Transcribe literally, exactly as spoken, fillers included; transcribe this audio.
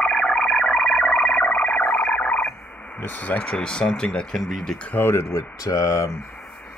This is actually something that can be decoded with um,